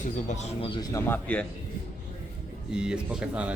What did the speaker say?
Zobaczyć możesz na mapie i jest pokazane.